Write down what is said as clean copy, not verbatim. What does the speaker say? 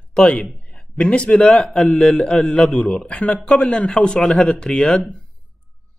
طيب، بالنسبة ل la douleur، إحنا قبل لا نحوسوا على هذا ال triade.